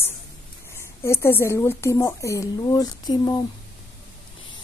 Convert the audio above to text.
Este es el último.